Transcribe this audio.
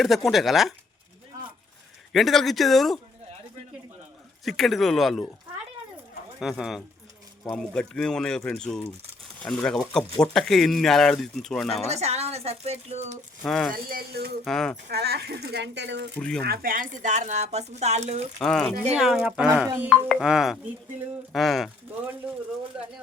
తక్కువ ఉంటాయి కదా. ఎంటకలకి ఇచ్చేది ఎవరు? సిక్కెంటికల వాళ్ళు. ఆహా. వామ్మో, గట్టిగానే ఉన్నాయి ఫ్రెండ్స్. అన్ని రకాల ఒక్క బుట్టకే ఎన్ని ఆలాడదీస్తుంది చూడండి ఆమె. అందులో చాలా ఉన్నాయి సప్పేట్లు, జల్లెళ్ళు, గంటెలు, పుర్యం. ఆ ఫ్యాన్సీ దారణ, పసుపు తాళ్ళు, దిద్దులు, గోల్డ్ రోళ్ళు అన్ని.